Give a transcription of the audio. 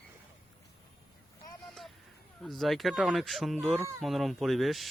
জায়গাটা অনেক সুন্দর, মনোরম পরিবেশ।